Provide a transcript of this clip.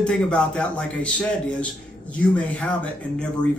The thing about that, like I said, is you may have it and never even